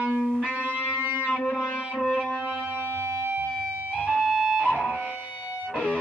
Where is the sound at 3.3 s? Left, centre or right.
Right.